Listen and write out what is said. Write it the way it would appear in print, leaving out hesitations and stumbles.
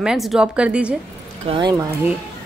Comments drop कर दीजिए। काय माही।